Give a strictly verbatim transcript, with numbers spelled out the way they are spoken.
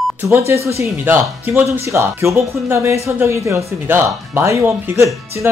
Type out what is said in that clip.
두 번째 소식입니다. 김호중씨가 교복 훈남에 선정이 되었습니다. 마이원픽은 지난